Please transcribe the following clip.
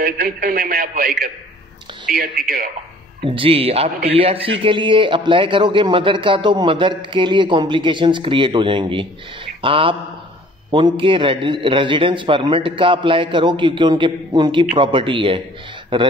Residence में मैं apply कर टीआरसी के अलावा? जी, आप टीआरसी के लिए अप्लाई करोगे मदर का तो मदर के लिए कॉम्प्लिकेशंस क्रिएट हो जाएंगी। आप उनके रेजिडेंस परमिट का अप्लाई करो क्योंकि उनकी प्रॉपर्टी है।